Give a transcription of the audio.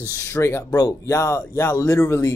Is straight up, bro. Y'all literally.